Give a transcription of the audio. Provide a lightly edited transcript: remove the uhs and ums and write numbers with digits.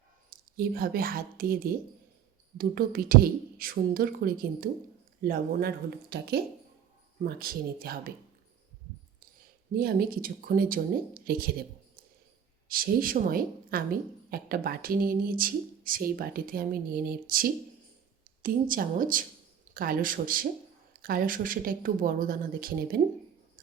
এইভাবে হাত দিয়ে দিয়ে দুটো পিঠেই সুন্দর করে কিন্তু লবণ আর হলুদটাকে মাখিয়ে নিতে হবে। নিয়ে আমি কিছুক্ষণের জন্যে রেখে দেব। সেই সময় আমি একটা বাটি নিয়ে নিয়েছি। সেই বাটিতে আমি নিয়ে নিচ্ছি 3 চামচ কালো সর্ষে। কালো সর্ষেটা একটু বড় দানা দেখে নেবেন।